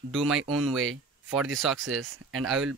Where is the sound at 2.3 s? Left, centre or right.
Centre.